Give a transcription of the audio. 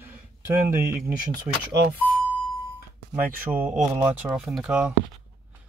Turn the ignition switch off. Make sure all the lights are off in the car.